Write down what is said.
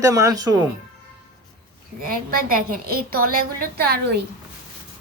Mushroom. একবার দেখেন এই তলাগুলো তো আরোই।